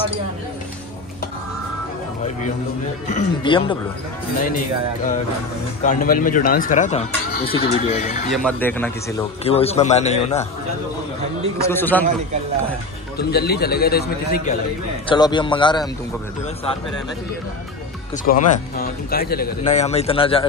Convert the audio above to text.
भाई BMW? नहीं, carnival में जो डांस करा था उसी की वीडियो है। ये मत देखना किसी लोग कि वो इसमें मैं नहीं हूँ ना। इसको सुशांत को। तुम जल्दी चले गए थे, इसमें किसी क्या लगी? चलो अभी हम मंगा रहे हैं, हम तुमको भेज दें। साथ में रहना चाहिए था। किसको, हमें? हाँ, तुम कहाँ चले गए थे? नहीं, हमें इतना